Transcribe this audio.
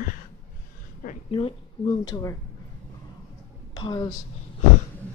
Alright, you know what? Room tour. Pause.